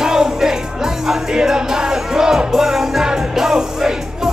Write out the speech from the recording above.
Whole day. I did a lot of drugs, but I'm not a dope face.